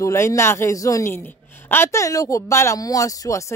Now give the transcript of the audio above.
Ye na raison nini? Ata lelo kobala mwasi oyo asali.